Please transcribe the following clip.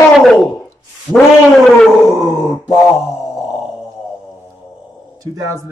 Football. 2000.